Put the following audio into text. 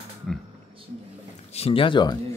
신기하죠?